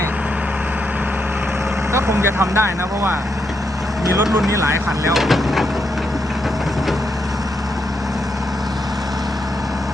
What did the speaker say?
ก็คงจะทำได้นะ เพราะว่า มีรถรุ่นนี้หลายคันแล้ว